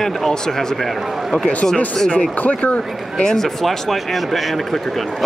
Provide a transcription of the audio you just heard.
And also has a battery. Okay, so this is a clicker and... This is a flashlight and a clicker gun.